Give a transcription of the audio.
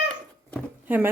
Hemen.